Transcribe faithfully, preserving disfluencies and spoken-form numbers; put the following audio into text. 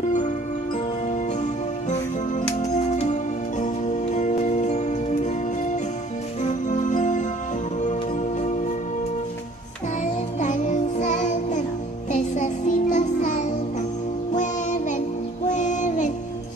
Saltan, saltan, pececitos saltan, mueven, mueven.